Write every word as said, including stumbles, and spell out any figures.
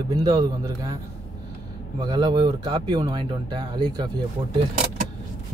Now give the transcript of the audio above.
பிந்தாவதுக்கு வந்திருக்கேன். நம்ம கல்ல போய் ஒரு காப்பி ஒன்று வாங்கிட்டு வந்துட்டேன். அலி காஃபியை போட்டு.